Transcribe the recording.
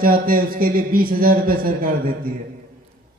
चाहते हैं उसके लिए 20,000 रुपये सरकार देती है।